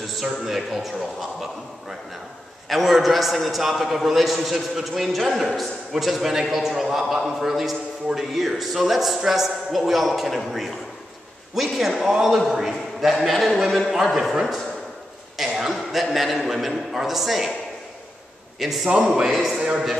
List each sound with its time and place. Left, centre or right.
0.0 s a man's voice: centre
18.6 s a man's voice: centre
18.9 s a man's voice: centre
19.3 s a man's voice: centre